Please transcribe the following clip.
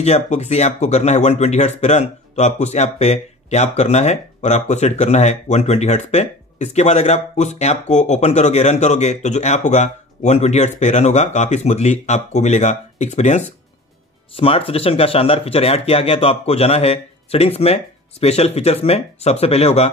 आपको किसी ऐप को करना है 120 हर्ट्ज पे रन, तो आपको उस ऐप पे टैप करना है और आपको सेट करना है 120 हर्ट्ज पे। इसके बाद अगर आप उस ऐप को ओपन करोगे, रन करोगे, तो जो ऐप होगा 120 हर्ट्ज पे रन होगा, काफी स्मूथली आपको मिलेगा experience. Smart suggestion का शानदार फीचर ऐड किया गया, तो आपको जाना है सेटिंग्स में, स्पेशल फीचर्स में, सबसे पहले होगा।